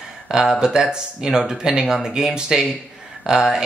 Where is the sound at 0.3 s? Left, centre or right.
Centre.